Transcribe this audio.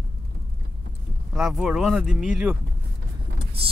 Lavourona de milho.